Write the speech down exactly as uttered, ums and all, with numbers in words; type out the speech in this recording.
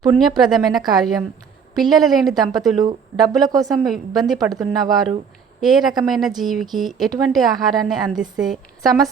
పుణ్యప్రదమైన కార్యం. పిల్లలు లేని దంపతులు, డబ్బుల కోసం ఇబ్బంది పడుతున్న వారు ఏ రకమైన జీవికి ఎటువంటి ఆహారాన్ని అందిస్తే సమస్య.